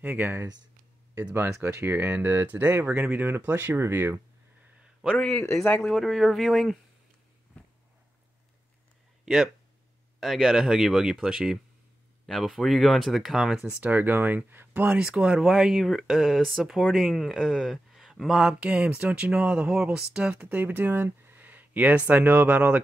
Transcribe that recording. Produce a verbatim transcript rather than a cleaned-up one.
Hey guys, it's Bonnie Squad here, and uh, today we're gonna be doing a plushie review. What are we, exactly what are we reviewing? Yep, I got a Huggy Wuggy plushie. Now before you go into the comments and start going, Bonnie Squad, why are you uh, supporting uh, Mob Games? Don't you know all the horrible stuff that they be doing? Yes, I know about all the